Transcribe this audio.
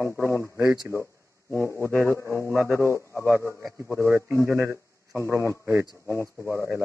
সংক্রমণ হয়েছিল, ওনাদেরও আবার একই পরিবারের তিনজনের সংক্রমণ হয়েছে গোমস্তপাড়া এলাকা।